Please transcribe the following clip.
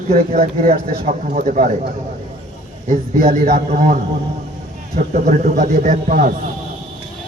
করে খেলা ফিরে আসতে সক্ষম হতে পারে। এসবি আলীর আক্রমণ, ছোট্ট করে টোকা দিয়ে ব্যাক পাস।